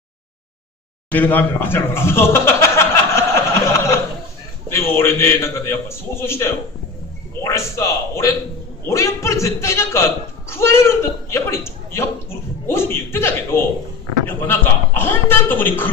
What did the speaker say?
てるなみたいな感じなのかな。でも俺ね、なんかね、やっぱ想像したよ。俺さ、俺やっぱり絶対なんか食われるんだ、やっぱり、いや、大泉言ってたけど、やっぱなんか、あんたんとこに来る。